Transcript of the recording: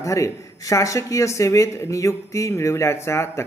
आधारे शासकीय सेवेत नियुक्ती मिळवल्याचा.